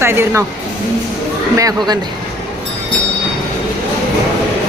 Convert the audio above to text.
ಇದೀವಿ ನಾವು. ಮ್ಯಾಗ ಹೋಗನ್ರಿ.